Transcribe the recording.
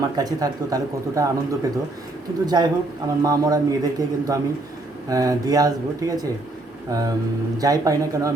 আমার কাছে থাকতো তাহলে কতটা আনন্দ পেত। কিন্তু যাই হোক, আমার মা মরা মেয়েদেরকে কিন্তু আমি দিয়ে আসবো, ঠিক আছে? যাই পাই না কেন।